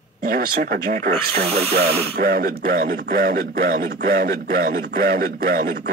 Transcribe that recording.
You're super duper extremely grounded, grounded, grounded, grounded, grounded, grounded, grounded, grounded, grounded, grounded.